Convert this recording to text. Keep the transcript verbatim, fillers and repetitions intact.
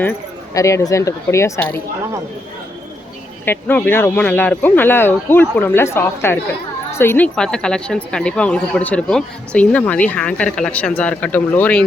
நிறைய டிசைன் இருக்கக்கூடிய saree. அழகாக இருக்கும். கட்டணும் அப்படின்னா ரொம்ப நல்லாயிருக்கும். நல்லா கூல் பூனமில் சாஃப்டாக இருக்குது. ஸோ இன்றைக்கி பார்த்த கலெக்ஷன்ஸ் கண்டிப்பாக உங்களுக்கு பிடிச்சிருக்கும். ஸோ இந்த மாதிரி ஹேங்கர் கலெக்ஷன்ஸாக இருக்கட்டும், லோ ரேஞ்ச்.